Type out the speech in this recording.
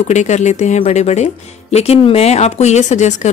टुकड़े कर लेते हैं बड़े बड़े, लेकिन मैं आपको ये सजेस्ट